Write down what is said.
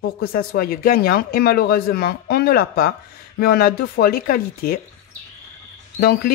Pour que ça soit gagnant. Et malheureusement, on ne l'a pas. Mais on a deux fois les qualités. Donc les